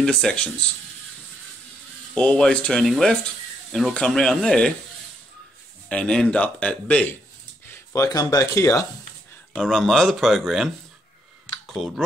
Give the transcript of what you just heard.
Intersections. Always turning left, and it'll come round there and end up at B. If I come back here, I run my other program called.